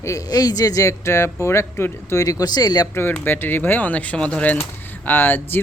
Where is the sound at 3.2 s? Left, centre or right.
Left.